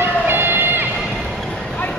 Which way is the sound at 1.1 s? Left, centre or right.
Centre.